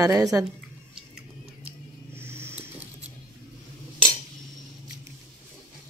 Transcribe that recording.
रहे सन।